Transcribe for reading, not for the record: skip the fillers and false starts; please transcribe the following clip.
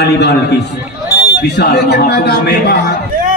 Volleyball की विशाल महाकुंभ में।